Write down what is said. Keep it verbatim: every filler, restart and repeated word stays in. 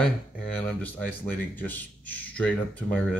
And I'm just isolating just straight up to my wrist.